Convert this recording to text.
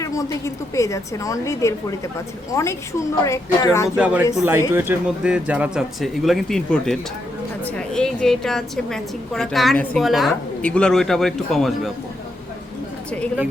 মধ্যে কিন্তু পেয়ে যাচ্ছেন, অনলি 1.5 ভরিতে পাচ্ছেন। অনেক সুন্দর একটা এটার মধ্যে আবার একটু লাইট ওয়েটের মধ্যে যারা চাচ্ছে, এগুলা কিন্তু ইম্পোর্টেড। আচ্ছা, এই যে এটা আছে ম্যাচিং করা, কান গলা। এগুলার ওয়েট আবার একটু কম আসবে আপু। আচ্ছা, এগুলো।